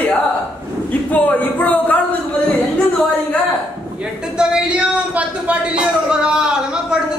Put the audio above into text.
இப்போ இவ்வளவு காலத்துக்கு பிறகு எங்கிருந்து வாரீங்க? 8 தொகையிலையும் 10 பாட்டிலையும் ரொம்ப காலமா படுத்து.